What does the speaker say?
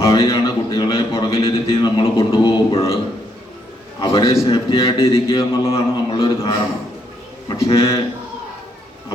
സ്വാഭാവികമാണ്, കുട്ടികളെ പുറകിലിരുത്തി നമ്മൾ കൊണ്ടുപോകുമ്പോൾ അവരെ സേഫ്റ്റിയായിട്ട് ഇരിക്കുക എന്നുള്ളതാണ് നമ്മളൊരു ധാരണ. പക്ഷേ.